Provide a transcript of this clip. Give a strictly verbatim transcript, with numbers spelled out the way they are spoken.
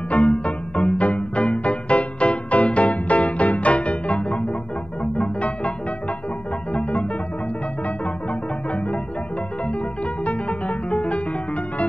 (no speech)